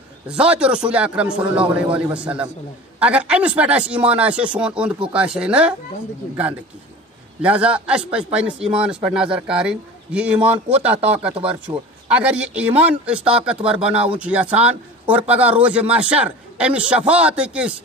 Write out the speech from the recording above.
ذات رسول اکرم صلی اللہ علیہ وآلہ وسلم۔ اگر أمِس پٮ۪ٹھ اَسہِ ایمان آسہِ ہے، سون اوٚنٛد پوٚک آسہِ ہے نہٕ گنٛدٕ کِہیٖنۍ۔ لہذا اَسہِ پَزِ پنٛنِس ایٖمانَس پٮ۪ٹھ نظر کَرٕنۍ، یہِ ایٖمان کوتاہ طاقتور چھُ۔ اگر یہِ ایٖمان أسۍ طاقتور بناوُن چھِ یژھان اور پگاہ روزِ محشر اَمہِ شفاعتٕکِس۔